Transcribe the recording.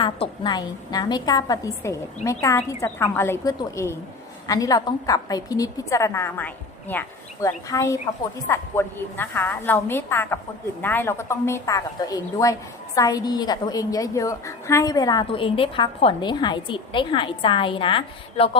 ตกในนะไม่กล้าปฏิเสธ ไม่กล้าที่จะทำอะไรเพื่อตัวเอง อันนี้เราต้องกลับไปพินิจพิจารณาใหม่เนี่ยเหมือนไพ่พระโพธิสัตว์กวนอิมนะคะ เราเมตตากับคนอื่นได้ เราก็ต้องเมตตากับตัวเองด้วย ใจดีกับตัวเองเยอะๆ ให้เวลาตัวเองได้พักผ่อนได้หายจิตได้หายใจนะ แล้วก็